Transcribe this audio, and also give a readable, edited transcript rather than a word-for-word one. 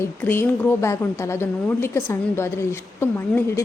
Green grow bag ಉಂಟಲ್ಲ, ಅದು ನೋಡಲಿಕ್ಕೆ ಸಣ್ಣದು, ಆದರೆ ಎಷ್ಟು ಮಣ್ಣು ಹಿಡಿ.